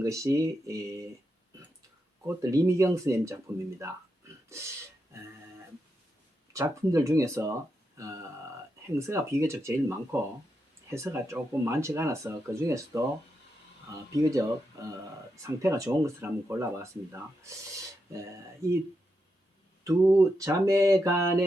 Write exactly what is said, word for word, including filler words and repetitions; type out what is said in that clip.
것이 꽃 리미경 선생님 작품입니다. 작품들 중에서 어, 행서가 비교적 제일 많고 해서가 조금 많지가 않아서 그 중에서도 어, 비교적 어, 상태가 좋은 것을 한번 골라봤습니다. 이 두 자매 간의.